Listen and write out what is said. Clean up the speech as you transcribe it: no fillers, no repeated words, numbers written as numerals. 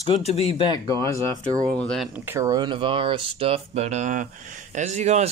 It's good to be back, guys, after all of that coronavirus stuff, but as you guys